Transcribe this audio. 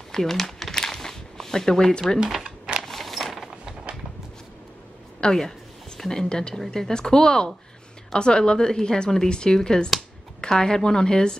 Feeling. Like the way it's written. Oh yeah, it's kind of indented right there. That's cool. Also, I love that he has one of these too because Kai had one on his.